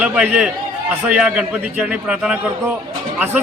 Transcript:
पाहिजे असं या गणपती चरणी प्रार्थना करतो. असंच.